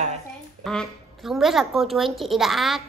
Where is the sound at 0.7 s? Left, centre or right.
Centre.